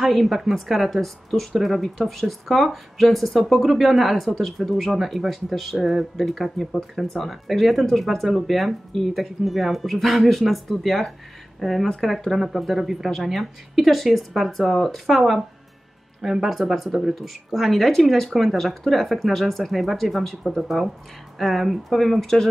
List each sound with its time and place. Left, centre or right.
0.0 s speech: centre